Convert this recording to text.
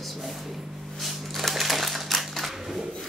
This might be.